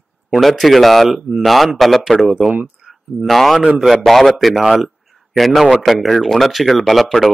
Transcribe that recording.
உணர்ச்சிகளால் நான் பலப்படுவதும், நான் என்ற பாவத்தினால் எண்ண ஓட்டங்கள் உணர்ச்சிகள் பலப்படுவதும்.